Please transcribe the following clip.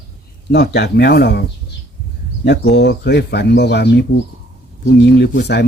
นอกจากแมวเรา ยะโกเคยฝันบ่ว่ามีผู้หญิงหรือผู้ชาย